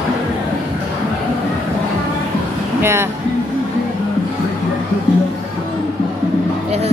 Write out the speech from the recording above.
Yeah. This is